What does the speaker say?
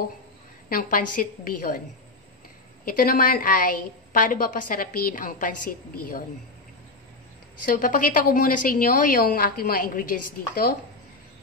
Ng pansit bihon. Ito naman ay paano ba pasarapin ang pansit bihon. So, papakita ko muna sa inyo yung aking mga ingredients dito.